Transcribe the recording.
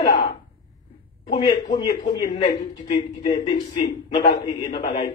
La. Premye nèg ki te endekse nan bagay.